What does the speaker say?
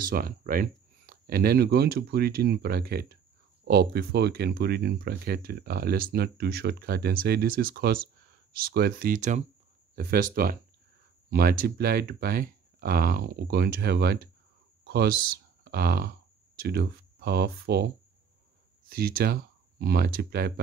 This one, right? And then we're going to put it in bracket, or before we can put it in bracket, let's not do shortcut and say this is cos square theta, the first one, multiplied by, we're going to have what? Cos to the power 4 theta multiplied by.